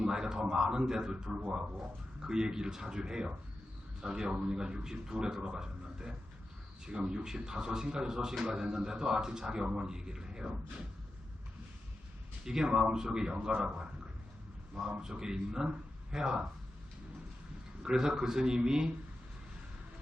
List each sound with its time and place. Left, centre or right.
0.0 s a sound: centre
2.2 s speech: centre
12.5 s a man's voice: centre
14.8 s speech: centre
17.8 s speech: centre